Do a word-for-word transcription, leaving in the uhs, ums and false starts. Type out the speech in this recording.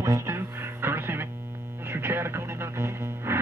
Two, courtesy of Mister Chad Cody.